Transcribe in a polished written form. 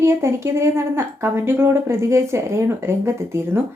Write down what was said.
തനിക്കെതിരെ നടന്ന കമന്റുകളോട് പ്രതികരിച്ച് രേണു രംഗത്തെത്തിയിരുന്നു.